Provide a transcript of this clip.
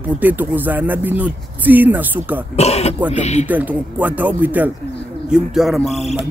Te, tokozala na bino ntina suka. Tokwata brutal, tokokwata o brutal. Yo moto yaka na makambo mabe.